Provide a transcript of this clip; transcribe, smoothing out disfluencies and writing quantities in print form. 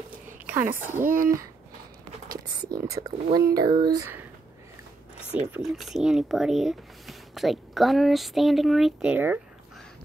Kind of see in. Can see into the windows. See if we can see anybody. Looks like Gunner is standing right there.